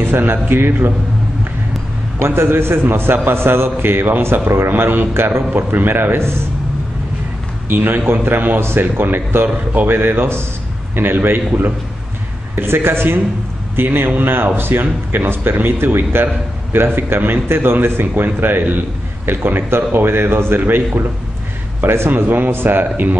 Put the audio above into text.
Piensan adquirirlo. ¿Cuántas veces nos ha pasado que vamos a programar un carro por primera vez y no encontramos el conector OBD2 en el vehículo? El CK100 tiene una opción que nos permite ubicar gráficamente dónde se encuentra el conector OBD2 del vehículo. Para eso nos vamos a